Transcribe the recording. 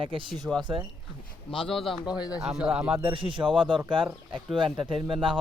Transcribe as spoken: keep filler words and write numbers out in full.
অনেকে শিশু আছে। মাঝে মাঝে আমরা হয়ে যাই। আমরা আমাদের শিশু হওয়া দরকার, একটু এন্টারটেইনমেন্ট না।